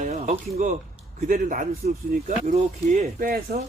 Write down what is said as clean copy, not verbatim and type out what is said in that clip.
엉킨 거 그대로 놔둘 수 없으니까 이렇게 빼서.